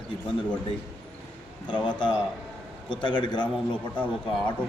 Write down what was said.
ఇబ్బందులు పడ్డాయి. తర్వాత కొత్తగడి గ్రామం లోపల ఒక ఆటో.